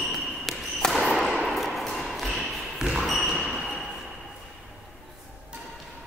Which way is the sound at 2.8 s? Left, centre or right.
Centre.